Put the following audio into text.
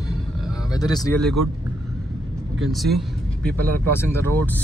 Weather is really good. You can see people are crossing the roads.